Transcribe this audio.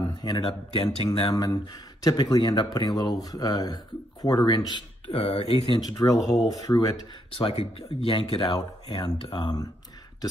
Ended up denting them and typically end up putting a little quarter inch, eighth inch drill hole through it so I could yank it out and